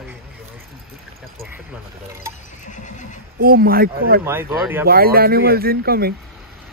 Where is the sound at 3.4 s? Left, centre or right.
Right.